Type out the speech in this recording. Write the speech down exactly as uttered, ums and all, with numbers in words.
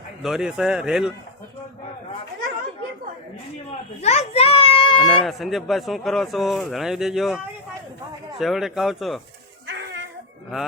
દોરી છે, રેલ. અને સંદીપભાઈ, શું કરો છો, જણાવી દેજો. શેવડે ખાવ છો? હા.